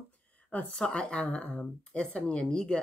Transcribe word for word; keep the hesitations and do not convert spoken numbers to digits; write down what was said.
Só a, a, a, essa minha amiga,